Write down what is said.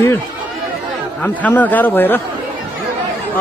भिड थाम्न गाह्रो भएर।